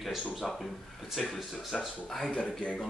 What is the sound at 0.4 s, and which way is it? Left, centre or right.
A man's voice, centre.